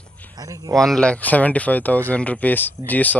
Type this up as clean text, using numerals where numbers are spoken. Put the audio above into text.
1,75,000 rupees G.